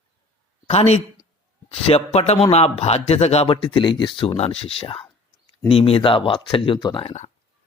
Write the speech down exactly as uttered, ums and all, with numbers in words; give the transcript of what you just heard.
కానీ చెప్పటము నా బాధ్యత కాబట్టి తెలియజేస్తూ ఉన్నాను శిష్య, నీ మీద వాత్సల్యంతో నాయన.